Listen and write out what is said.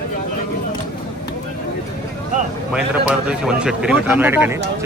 महेंद्र परदेशी म्हणून शेतकरी मित्रांनो या ठिकाणी.